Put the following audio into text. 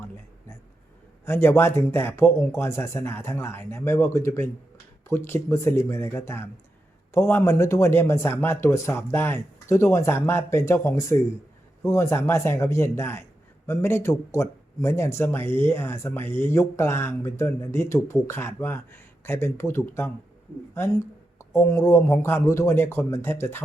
เลยนะ งั้นอย่าว่าถึงแต่พวกองค์กรศาสนาทั้งหลายนะไม่ว่าคุณจะเป็น พุทธคริสต์มุสลิมอะไรก็ตาม เพราะว่ามนุษย์ทุกวันนี้มันสามารถตรวจสอบได้ ทุกๆคนสามารถเป็นเจ้าของสื่อ ทุกคนสามารถแสดงความคิดเห็นได้ มันไม่ได้ถูกกดเหมือนอย่างสมัยยุคกลางเป็นต้นที่ถูกผูกขาดว่าใครเป็นผู้ถูกต้อง เพราะฉะนั้น องค์รวมของความรู้ทุกวันนี้คนมันแทบจะเท่า